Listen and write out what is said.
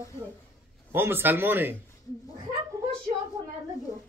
ما مسلمانیم. خب کو با شیار کن.